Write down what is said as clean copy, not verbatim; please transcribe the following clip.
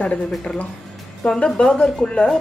தடவி விட்டுறலாம். இப்போ வந்து பர்கருக்குள்ளே